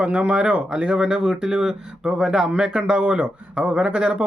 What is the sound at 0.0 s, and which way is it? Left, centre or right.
Speech, right.